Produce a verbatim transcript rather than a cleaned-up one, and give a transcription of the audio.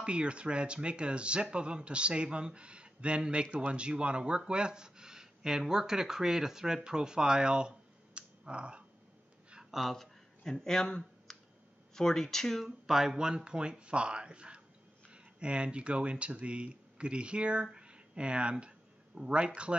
Your threads, make a zip of them to save them, then make the ones you want to work with. And we're going to create a thread profile uh, of an M forty-two by one point five. And you go into the goodie here and right click.